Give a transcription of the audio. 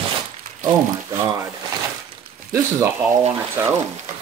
Oh my God. This is a haul on its own.